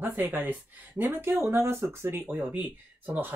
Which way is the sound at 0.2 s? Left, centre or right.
Right.